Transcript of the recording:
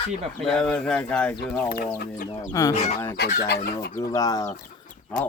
พี่แบบขยาย แบบว่าคล้ายๆ คือเฮาเว้านี่เนาะ คือให้เข้าใจเนาะ คือว่าเฮา